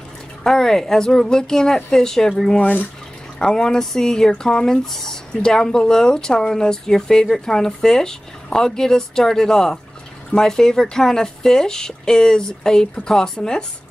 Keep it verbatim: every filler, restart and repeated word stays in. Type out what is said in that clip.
Alright, as we're looking at fish, everyone, I want to see your comments down below telling us your favorite kind of fish. I'll get us started off. My favorite kind of fish is a Plecostomus.